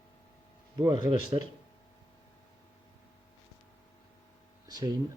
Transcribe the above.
Bu arkadaşlar şeyin.